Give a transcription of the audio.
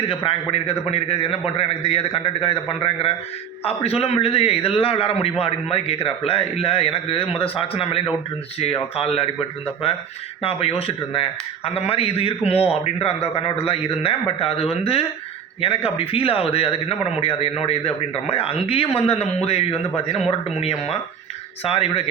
இருக்க, ப்ராங்க் பண்ணியிருக்க, இது பண்ணியிருக்க, என்ன பண்ணுறேன் எனக்கு தெரியாது, கண்டென்ட்டுக்காக இதை பண்ணுறேங்கிற அப்படி சொல்லும் பொழுது இதெல்லாம் விளையாட முடியுமா அப்படின்னு மாதிரி கேட்குறாப்புல. இல்லை எனக்கு முதல் சாச்சனா மேலேயும் டவுட் இருந்துச்சு, அவள் காலில் அடிபட்டு இருந்தப்ப நான் அப்போ யோசிச்சுட்டு இருந்தேன், அந்த மாதிரி இது இருக்குமோ அப்படின்ற அந்த கண்ணோட்டத்தில் தான் இருந்தேன். பட் அது வந்து எனக்கு அப்படி ஃபீல் ஆகுது, அதுக்கு என்ன பண்ண முடியாது என்னோட இது அப்படின்ற மாதிரி அங்கேயும் வந்து அந்த மூதேவி வந்து பார்த்தீங்கன்னா முரட்டு முனியம்மா சாரி கூட.